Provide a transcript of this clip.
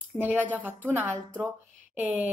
Ne aveva già fatto un altro e